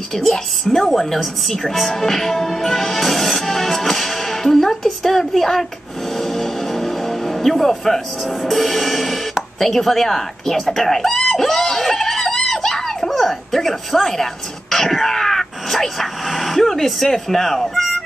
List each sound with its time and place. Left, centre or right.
0.1 s a woman's voice: centre
6.1 s music: centre
9.6 s speech: centre